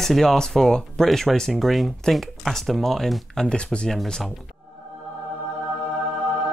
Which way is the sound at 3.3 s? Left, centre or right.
Left.